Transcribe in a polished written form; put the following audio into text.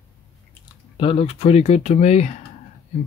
That looks pretty good to me. In